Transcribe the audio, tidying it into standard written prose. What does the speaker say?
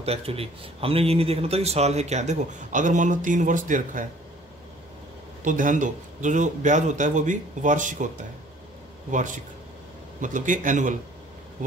Actually हमने ये नहीं देखना था कि साल है क्या। देखो अगर मान लो 3 वर्ष दे रखा है तो ध्यान दो, जो ब्याज होता है वो भी वार्षिक होता है, वार्षिक मतलब कि एनुअल।